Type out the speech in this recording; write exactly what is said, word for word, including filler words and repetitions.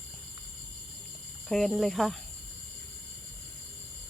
เพลินเลยค่ะ